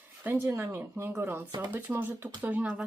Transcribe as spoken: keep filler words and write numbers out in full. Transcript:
Będzie namiętnie, gorąco. Być może tu ktoś na Was